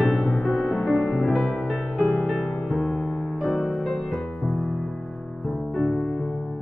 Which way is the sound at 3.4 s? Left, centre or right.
Left.